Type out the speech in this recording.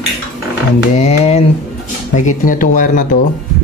And then, makikita nyo itong wire na to.